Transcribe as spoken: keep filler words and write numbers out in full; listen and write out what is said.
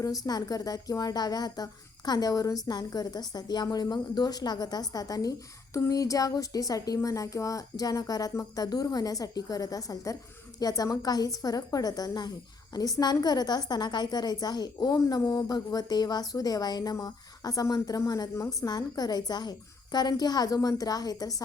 स्नान करतात किंवा डाव्या हाता खांद्यावरून स्नान करत असतात. यामुळे मग दोष लागत असतात आणि तुम्ही ज्या गोष्टीसाठी म्हणा किंवा ज्या नकारात्मकता दूर होण्यासाठी करत असाल तर याचा मग काहीच फरक पडत नाही. आणि स्नान करत असताना काय करायचं आहे, ओम नमो भगवते वासुदेवाय नमः असा मंत्र म्हणत मग स्नान करायचं आहे. कारण की हा जो मंत्र आहे तर.